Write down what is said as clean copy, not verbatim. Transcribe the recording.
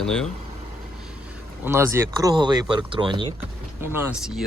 У нас є круговий парктронік, у нас є